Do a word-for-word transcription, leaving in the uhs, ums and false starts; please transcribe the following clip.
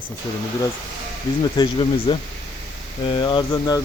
Söyleyeyim biraz bizim de tecrübemizle. E, arıza nerede?